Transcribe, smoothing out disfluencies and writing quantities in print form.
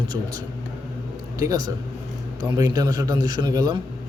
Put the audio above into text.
চলছে, ঠিক আছে? তো আমরা ইন্টারন্যাশনাল ট্রানজেকশনে গেলাম।